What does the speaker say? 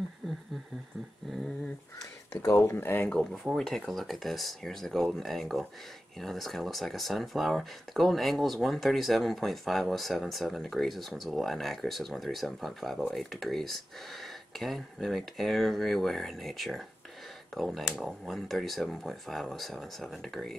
The golden angle. Before we take a look at this, here's the golden angle. You know, this kind of looks like a sunflower. The golden angle is 137.5077 degrees. This one's a little inaccurate. It says 137.508 degrees. Okay, mimicked everywhere in nature. Golden angle, 137.5077 degrees.